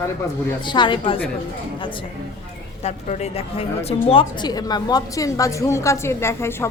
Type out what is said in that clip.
5.5 ভরি আছে। 5.5 ভরি। আচ্ছা, তারপরে দেখাই হচ্ছে মপ চেন বা ঝুমকা চেন দেখাই সব।